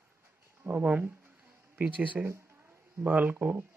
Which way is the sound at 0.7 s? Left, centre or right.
Right.